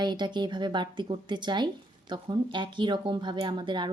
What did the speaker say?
এটাকে এইভাবে বাড়তি করতে চাই, তখন একই রকমভাবে আমাদের আরও।